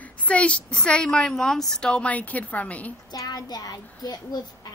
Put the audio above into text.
Say my mom stole my kid from me. Dad, get with.